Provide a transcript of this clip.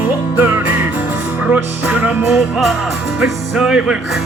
Далі спрощена мова, без зайвих.